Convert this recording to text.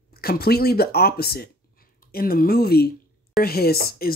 Completely the opposite. In the movie, Hiss is